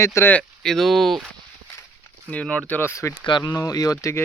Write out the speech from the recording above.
ಸ್ನೇಹಿತರೆ, ಇದು ನೀವು ನೋಡ್ತಿರೋ ಸ್ವೀಟ್ ಕಾರ್ನು ಈ ಹೊತ್ತಿಗೆ.